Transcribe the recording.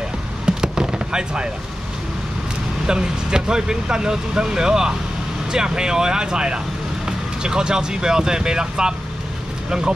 啊，海菜啦，当是一只退冰蛋好煮汤就好啊，正平湖的海菜啦，一箍超市卖偌济？卖60，2箍。